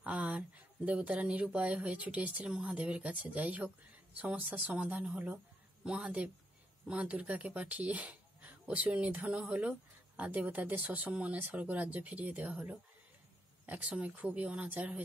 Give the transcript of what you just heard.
আর দেবতারা নিরুপায় হয়ে ছুটে এসেছিলেন মহাদেবের কাছে। যাই হোক, সমস্যার সমাধান হলো। মহাদেব মা দুর্গাকে পাঠিয়ে অসুর নিধনও হলো, আর দেবতাদের সসম্মানে স্বর্গরাজ্য ফিরিয়ে দেওয়া হলো। একসময় খুবই অনাচার হয়ে।